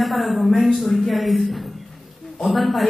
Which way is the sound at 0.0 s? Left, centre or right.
Centre.